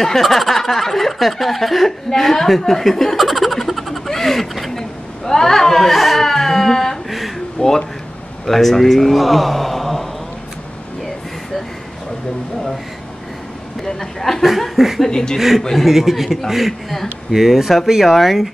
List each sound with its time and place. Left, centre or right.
0.2 s speech: centre
4.1 s a sound: centre
5.9 s speech: centre
6.2 s music: centre
7.1 s a sound: centre
7.6 s speech: left
8.5 s speech: centre
13.7 s music: centre
14.4 s speech: centre
15.0 s speech: left
15.3 s speech: centre